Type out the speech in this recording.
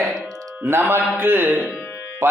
நமக்கு.